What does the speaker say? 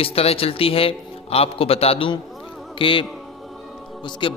किस तरह चलती है आपको बता दूं कि उसके।